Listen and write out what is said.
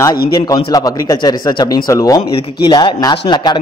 Indian Council of Agriculture Research அப்படின்னு சொல்லுவோம். இதுக்கு கீழே நேஷனல் அகாடமி.